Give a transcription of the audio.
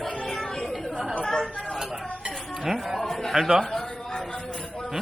응? 달다? 응?